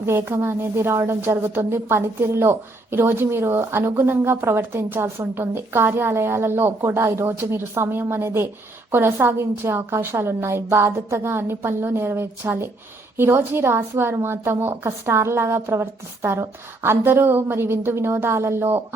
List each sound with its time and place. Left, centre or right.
0.0 s a woman's voice: right